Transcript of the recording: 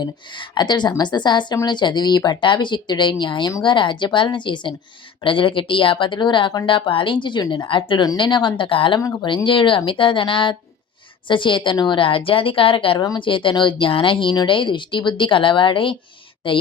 అతడు సమస్త శాస్త్రములు చదివి పట్టాభిషిక్తుడై న్యాయముగా రాజ్యపాలన చేసెను. ప్రజలకెట్టి ఆపదలు రాకుండా పాలించుచుండెను. అట్లుండిన కొంతకాలమునకు పురంజయుడు అమిత ధనాశచేతను రాజ్యాధికార గర్వము చేతను జ్ఞానహీనుడై దుష్టిబుద్ధి కలవాడై.